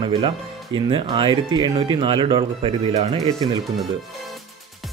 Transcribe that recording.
വില ഇന്ന് $1804 പരിധിയിലാണ് എത്തി നിൽക്കുന്നത്.